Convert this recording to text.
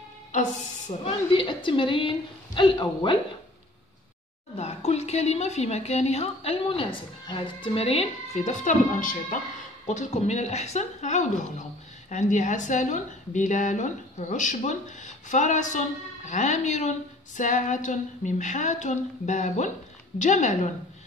الص. عندي التمرين الأول، ضع كل كلمة في مكانها المناسب. هذا التمرين في دفتر الأنشطة، قلت لكم من الأحسن عاودوه لهم. عندي عسل، بلال، عشب، فرس، عامر، ساعة، ممحاة، باب، جمل.